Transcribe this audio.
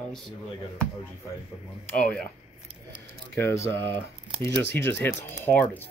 He's a really good OG fighting Pokemon. Oh yeah, because he just hits hard as.